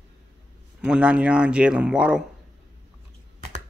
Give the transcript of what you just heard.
199 Jaylen Waddle.